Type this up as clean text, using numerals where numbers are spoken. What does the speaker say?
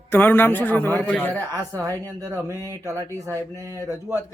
તમારું નામ શું છે? તમારો પરિચય? અમારે જ્યારે આ સહાયની અંદર અમે તલાટી સાહેબને રજૂઆત.